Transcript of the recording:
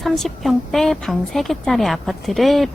30평대 방 3개짜리 아파트를